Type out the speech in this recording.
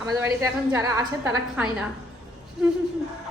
আমাদের বাড়িতে এখন যারা আসে তারা খায় না।